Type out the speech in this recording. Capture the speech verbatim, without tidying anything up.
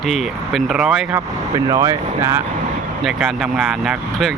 ที่เป็นร้อยครับเป็นร้อยนะฮะ ในการทำงานนะเครื่อง